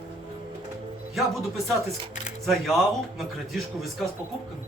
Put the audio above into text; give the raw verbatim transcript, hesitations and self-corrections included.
Я буду писати заяву на крадіжку візка з покупками.